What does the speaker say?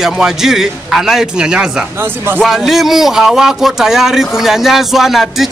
Ya mwajiri anayetunyanyaza. Walimu hawako tayari kunyanyaswa na.